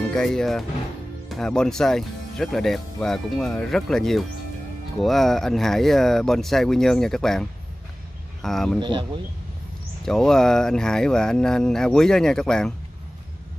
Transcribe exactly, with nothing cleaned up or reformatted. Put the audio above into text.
Cây à, bonsai rất là đẹp và cũng rất là nhiều của anh Hải Bonsai Quy Nhơn nha các bạn. À, mình cũng chỗ anh Hải và anh, anh A Quý đó nha các bạn.